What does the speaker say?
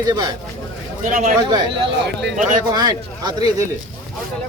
છે ભાઈ. બસ ભાઈ, આ 160, આ 30 થેલી.